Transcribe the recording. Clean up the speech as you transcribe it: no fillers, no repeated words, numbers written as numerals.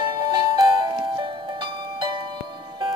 (no speech)